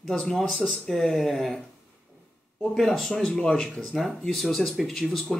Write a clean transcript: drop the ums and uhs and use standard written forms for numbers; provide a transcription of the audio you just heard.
das nossas operações lógicas, né? E seus respectivos